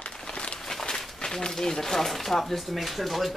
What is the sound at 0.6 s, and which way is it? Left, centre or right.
Walk, centre.